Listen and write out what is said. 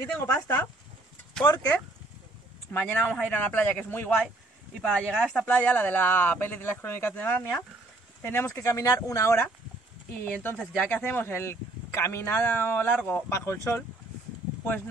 Aquí tengo pasta porque mañana vamos a ir a una playa que es muy guay y para llegar a esta playa, la de la peli de las Crónicas de Narnia, tenemos que caminar una hora y entonces ya que hacemos el caminado largo bajo el sol, pues.